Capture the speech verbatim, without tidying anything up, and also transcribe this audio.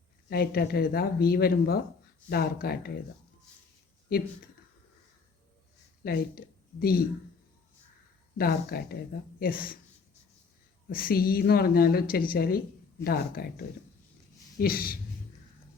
ലൈറ്റായിട്ട് എഴുതാം. വി വരുമ്പോൾ ഡാർക്കായിട്ട് എഴുതാം. ഇത് ലൈറ്റ്, the ഡാർക്കായിട്ട് എഴുതാം. എസ്, സി എന്ന് പറഞ്ഞാൽ ഉച്ചരിച്ചാൽ ഡാർക്കായിട്ട് വരും. ഇഷ്.